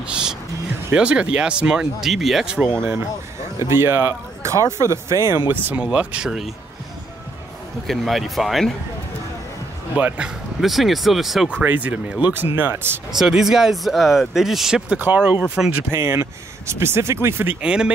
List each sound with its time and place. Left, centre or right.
0.0 s music: centre
0.9 s speech: centre
2.8 s speech: right
5.5 s speech: right
5.8 s speech: centre
7.8 s speech: centre
9.9 s speech: centre
10.6 s speech: centre
11.6 s speech: right
13.2 s speech: centre
14.9 s speech: right
15.9 s speech: right
17.6 s speech: centre